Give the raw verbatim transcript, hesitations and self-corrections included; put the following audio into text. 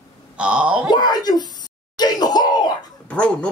Um. Why are you f***ing whore? Bro, no.